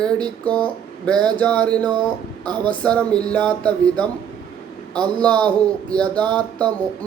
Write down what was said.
പേടിക്കോ ബേജാറിനോ അവസരമില്ലാത്ത വിധം അല്ലാഹു യഥാർത്ഥ.